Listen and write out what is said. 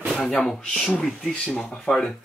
Andiamo subitissimo a fare.